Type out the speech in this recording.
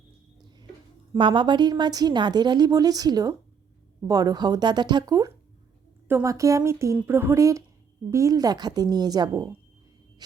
মামাবাড়ির মাঝি নাদের আলী বলেছিল, বড় হও দাদা ঠাকুর, তোমাকে আমি তিন প্রহরের বিল দেখাতে নিয়ে যাব।